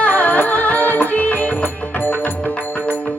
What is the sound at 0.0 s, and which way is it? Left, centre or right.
Music, left.